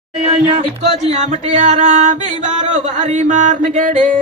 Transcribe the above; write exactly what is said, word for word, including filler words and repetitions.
آئیاں۔ اکو جیاں مٹیاراں وی وارو واری مارن گیڑے۔